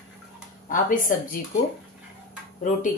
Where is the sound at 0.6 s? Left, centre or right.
Left.